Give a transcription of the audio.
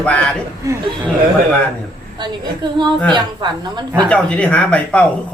ว่าเด้ บ่ได้ว่าเนี่ย อันนี้ก็คือเฮาเสี่ยงฝันเนาะ มันฝัน หมู่เจ้าสิได้หาใบเป้าคือข